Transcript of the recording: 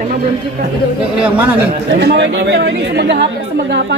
Tema belum cerita. Ini yang mana nih? Tema wedding, semegah apa?